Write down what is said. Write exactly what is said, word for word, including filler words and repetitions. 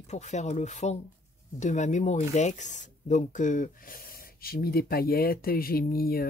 Pour faire le fond de ma Memorydex, donc euh, j'ai mis des paillettes, j'ai mis euh,